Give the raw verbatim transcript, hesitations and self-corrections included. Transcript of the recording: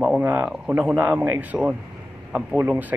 Mao nga hunahuna, mga igsuon, ang pulong sa.